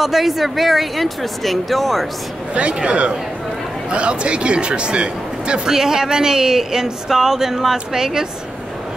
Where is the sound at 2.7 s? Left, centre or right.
Right.